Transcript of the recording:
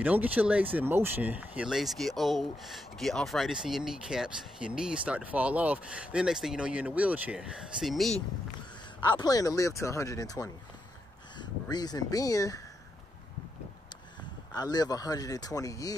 You don't get your legs in motion, your legs get old, you get arthritis in your kneecaps, your knees start to fall off. Then next thing you know, you're in a wheelchair. See, me, I plan to live to 120. Reason being, I live 120 years.